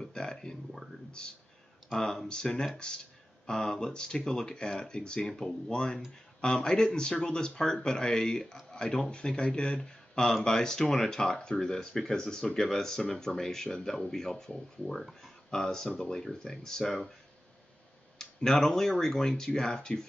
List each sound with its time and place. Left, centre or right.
0.0 s speech: centre
1.9 s speech: centre
2.2 s speech: centre
5.2 s speech: centre
18.1 s speech: centre